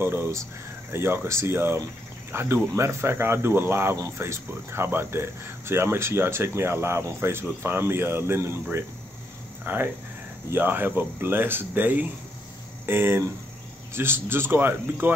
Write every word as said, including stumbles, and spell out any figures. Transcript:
Photos, and y'all can see. Um, I do. Matter of fact, I'll do a live on Facebook. How about that? So y'all make sure y'all check me out live on Facebook. Find me, uh, Lyndon Britt. All right. Y'all have a blessed day, and just, just go out, go out.